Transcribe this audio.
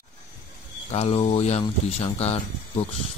Kalau yang di sangkar box.